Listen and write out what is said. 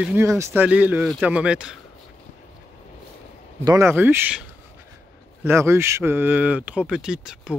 Suis venu installer le thermomètre dans la ruche. La ruche trop petite pour